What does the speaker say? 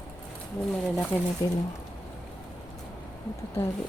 Yung malalaki na din, oh. Natatago.